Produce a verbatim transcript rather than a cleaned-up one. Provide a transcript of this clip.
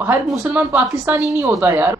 हर मुसलमान पाकिस्तानी नहीं होता यार।